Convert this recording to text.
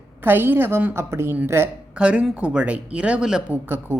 கைரவம் அப்படின்ற கருங்குவளை இரவுல பூக்கக்கூடிய.